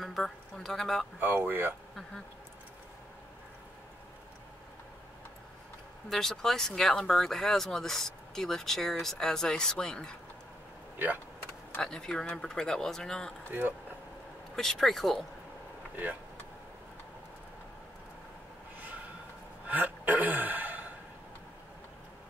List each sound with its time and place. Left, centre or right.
0.0 s speech: centre
1.2 s speech: right
6.0 s speech: centre
11.8 s speech: centre
13.5 s speech: right
14.5 s speech: centre
19.7 s speech: right